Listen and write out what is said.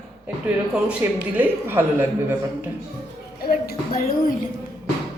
একটু এরকম শেপ দিলেই ভালো লাগবে ব্যাপারটা। এবার ভালোই লাগবে।